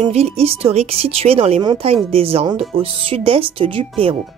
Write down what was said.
Une ville historique située dans les montagnes des Andes, au sud-est du Pérou.